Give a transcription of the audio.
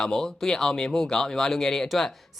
မို့သူ့ရဲ့အောင်မြင်မှုကမြန်မာလူငယ်တွေအတွက်